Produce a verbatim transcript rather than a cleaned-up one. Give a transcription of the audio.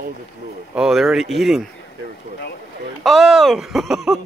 Oh, they're already eating. Oh!